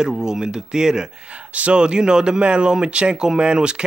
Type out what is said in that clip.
Room in the theater. So, you know, the man Lomachenko, man, was